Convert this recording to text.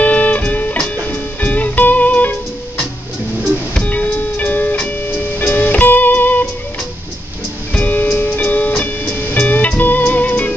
(no speech)